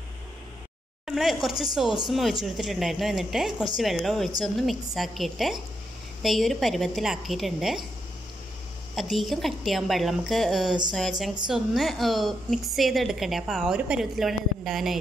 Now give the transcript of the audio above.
നമ്മൾ കുറച്ച് സോസും ഒഴിച്ചു കൊടുത്തിട്ടുണ്ടായിരുന്നു. എന്നിട്ട് കുറച്ച് വെള്ളം ഒഴിച്ചൊന്ന് മിക്സാക്കിയിട്ട് ഈ ഒരു പരുവത്തിലാക്കിയിട്ടുണ്ട്. അധികം കട്ട് ചെയ്യാൻ പാടില്ല, നമുക്ക് സോയാ ചങ്ക്സ് ഒന്ന് മിക്സ് ചെയ്തെടുക്കണ്ടേ. അപ്പോൾ ആ ഒരു പരുവത്തിൽ വേണം ഇത് ഉണ്ടാകാനായിട്ട്.